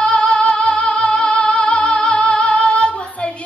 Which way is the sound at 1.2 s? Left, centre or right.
Left.